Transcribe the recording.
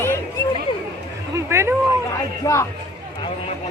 Balloon.